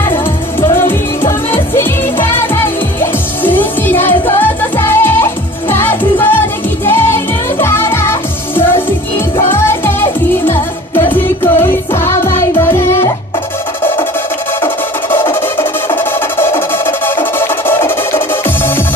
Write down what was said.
飛び込むしかない。失うことさえ覚悟できているから、常識超えて今ガチ恋サバイバル。